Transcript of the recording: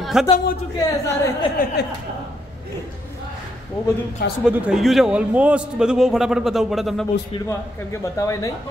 ખતમ હો ચુકે હે સારે. બહુ બધું ખાસું બધું થઈ ગયું છે ઓલમોસ્ટ બધું. બહુ ફટાફટ બતાવવું પડે તમને બહુ સ્પીડમાં, કેમ કે બતાવાય નહીં.